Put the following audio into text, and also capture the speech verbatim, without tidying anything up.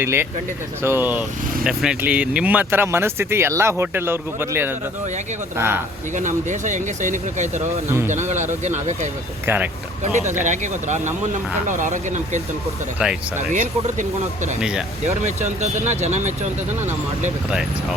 ಇಲ್ಲಿ. ಖಂಡಿತ sir. So definitely ನಿಮ್ಮ ಥರ ಮನಸ್ಥಿತಿ ಎಲ್ಲ ಹೋಟೆಲ್ ಅವ್ರಿಗೂ ಬರಲಿ ಅನ್ನೋದು. ಅದು ಯಾಕೆ ಗೊತ್ತಾ? ಹಾ. ಈಗ ನಮ್ಮ ದೇಶ ಹೆಂಗೆ ಸೈನಿಕರು ಕಾಯ್ತಾರೋ, ನಮ್ಮ ಜನಗಳ ಆರೋಗ್ಯ ನಾವೇ ಕಾಯ್ಬೇಕು. ಕರೆಕ್ಟ್. ಖಂಡಿತ ಸರ್. ಯಾಕೆ ಗೊತ್ತಾ? ನಮ್ಮನ್ನ ನಂಬ್ಕೊಂಡು ಅವ್ರ ಆರೋಗ್ಯ ನಮ್ಮ ಕೈಲಿ ತಂದು ಕೊಡ್ತಾರೆ. Right sir. ನಾವೇನ್ ಕೊಟ್ರು ತಿನ್ಕೊಂಡು ಹೋಗ್ತಾರೆ. ನಿಜ. ದೇವ್ರ ಮೆಚ್ಚುವಂಥದ್ದನ್ನ, ಜನ ಮೆಚ್ಚುವಂಥದ್ದನ್ನ ನಾವು ಮಾಡ್ಲೇಬೇಕು. ರೈಟ್.